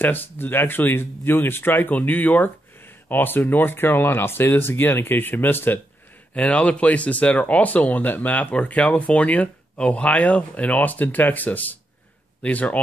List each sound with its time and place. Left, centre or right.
0.0 s speech: left
6.3 s speech: centre